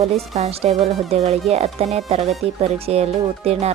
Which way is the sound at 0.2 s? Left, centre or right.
Centre.